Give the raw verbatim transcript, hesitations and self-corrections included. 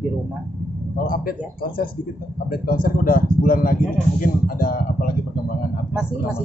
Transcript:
Di rumah. Kalau update Ya. konser sedikit, update konser udah sebulan lagi nih, mungkin ada apa lagi perkembangan atau Masih masih.